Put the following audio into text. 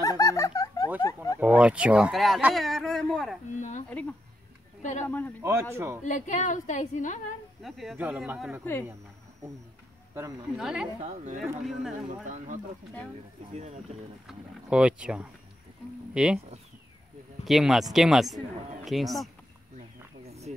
8. 8. Ya agarró de mora. No. Pero 8. Le queda a usted y si no agarra. Yo lo más que me comía más. Uno. Pero no le. No comí una de mora. 8. ¿Y? ¿Quién más? ¿Quién más? 15.